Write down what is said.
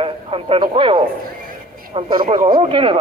反対の声が多ければ。